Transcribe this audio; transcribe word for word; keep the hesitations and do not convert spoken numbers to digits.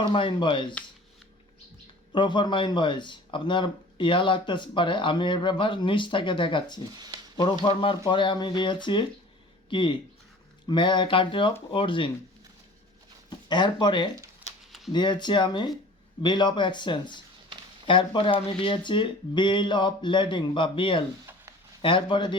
Invoice, proforma invoice আপনার ইয়া লাগতে পারে, আমি এবার নিচ থেকে দেখাচ্ছি। প্রোফর্মার পরে আমি দিয়েছি কি? Country of origin. এরপরে দিয়েছি আমি বিল অফ এক্সচেঞ্জ। এরপরে আমি দিয়েছি বিল অফ লেডিং বা বিএল। এরপরে।